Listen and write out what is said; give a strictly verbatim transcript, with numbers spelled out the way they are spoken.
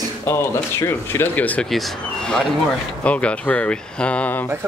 Oh, that's true. She does give us cookies. Not anymore. Oh God, where are we? Um.